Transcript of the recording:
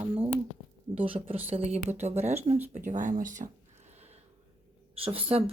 Ну, дуже просили її бути обережною, сподіваємося, що все.